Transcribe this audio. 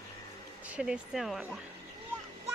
吃点酱玩吧。